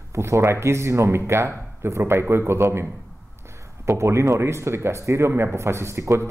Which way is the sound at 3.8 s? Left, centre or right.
Right.